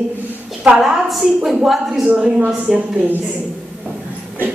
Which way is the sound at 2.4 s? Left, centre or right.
Right.